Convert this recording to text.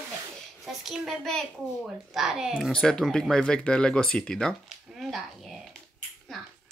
Să schimbe becul. Tare! Un set un pic mai vechi de Lego City, da? Da, e. Na.